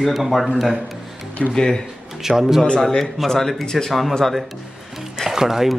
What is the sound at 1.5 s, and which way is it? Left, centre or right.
Speech, centre.